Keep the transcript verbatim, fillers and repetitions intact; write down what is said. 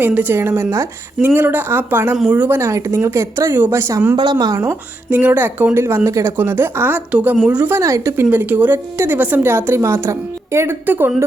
എന്ത് ചെയ്യണമെന്നാൽ, നിങ്ങളുടെ ആ പണം മുഴുവനായിട്ട്, നിങ്ങൾക്ക് എത്ര രൂപ ശമ്പളമാണോ നിങ്ങളുടെ അക്കൗണ്ടിൽ വന്ന് കിടക്കുന്നത്, ആ തുക മുഴുവനായിട്ട് പിൻവലിക്കുക. ഒരൊറ്റ ദിവസം രാത്രി മാത്രം എടുത്തു കൊണ്ട്.